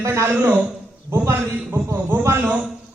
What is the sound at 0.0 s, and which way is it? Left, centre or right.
Speech, right.